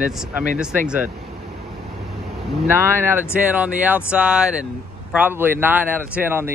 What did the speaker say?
It's, I mean, this thing's a 9 out of 10 on the outside and probably a 9 out of 10 on the